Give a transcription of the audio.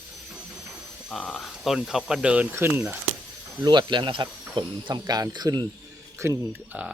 ต้นเขาก็เดินขึ้น ลวดแล้วนะครับ ผมทำการขึ้น